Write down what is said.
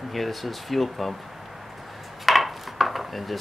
Here, this is fuel pump, and just